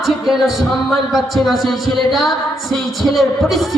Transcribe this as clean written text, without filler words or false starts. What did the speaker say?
কেন সম্মান পাচ্ছে না সেই ছেলেটা, সেই ছেলের পরিস্থিতি।